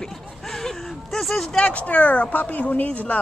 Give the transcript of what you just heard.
This is Dexter, a puppy who needs love.